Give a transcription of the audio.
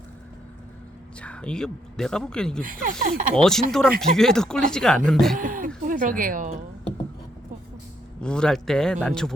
자, 이게 내가 보기엔 이게 어신도랑 비교해도 꿀리지가 않는데. 그러게요. 우울할 때 난초.